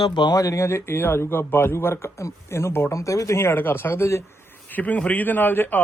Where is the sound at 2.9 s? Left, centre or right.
Left.